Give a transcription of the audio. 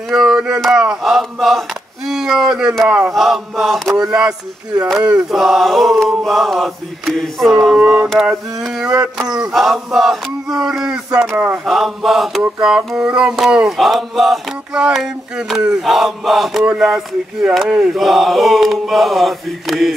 Iyolela, Amba, iyolela, amba, Mola sikia eh. Twaomba afike salama. Onaji wetu Amba, mzuri sana, amba, toka Murombo amba, tuklaimkili, amba, Mola sikia eh. Twaomba afike.